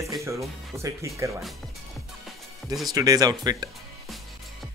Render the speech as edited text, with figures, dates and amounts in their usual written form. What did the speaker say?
के शोरूम उसे ठीक करवाने। This is today's outfit.